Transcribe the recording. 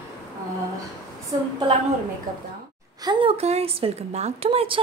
சிம்பிளான ஒரு மேக்கப் தான். Hello guys, welcome back to my channel.